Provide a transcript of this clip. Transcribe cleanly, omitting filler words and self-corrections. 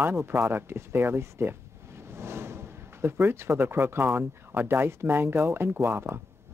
Final product is fairly stiff. The fruits for the croquant are diced mango and guava.